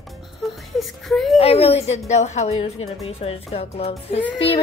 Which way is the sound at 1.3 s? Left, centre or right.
Left.